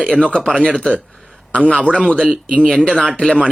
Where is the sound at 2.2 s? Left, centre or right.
Right.